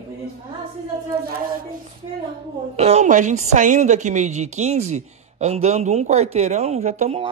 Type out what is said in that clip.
Depois a gente fala, ah, vocês atrasaram, ela tem que esperar o outro. Não, mas a gente saindo daqui meio-dia e 15, andando um quarteirão, já estamos lá.